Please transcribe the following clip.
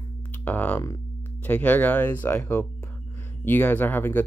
Take care, guys. I hope you guys are having good.